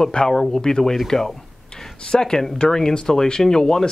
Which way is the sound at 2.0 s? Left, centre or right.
Left.